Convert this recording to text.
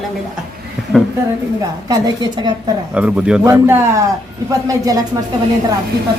ಬಿಡ್ತಾರ ನಿಮ್ಗ ಕಂದಾಯ ಕೇಚಾಗ ಹಾಕ್ತಾರ. ಆದ್ರೂ ಬುದ್ಧಿವಂತ. ಒಂದ 20 ಮೈ ಜೆರಾಕ್ಸ್ ಮಾಡ್ಸ್ಕೊ ಬನ್ನಿ ಅಂತಾರ, ಅದಕ್ಕೆ 20.